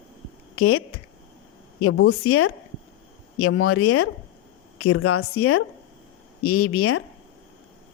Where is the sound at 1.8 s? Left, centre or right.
Left.